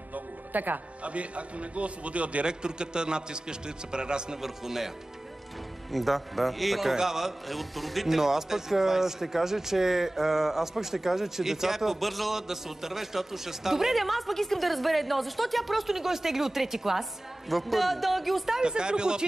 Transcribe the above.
Договора. Така. Ами, ако не го освободи от директорката, натиска ще се прерасне върху нея. Да, И така е. Тогава е от родителите. Но аз пък ще кажа, че И тя е децата... побързала да се отърве, защото ще стане. Добре, ама аз пък искам да разбера едно. Защо тя просто не го изтегли от трети клас? Да ги остави с друг учител.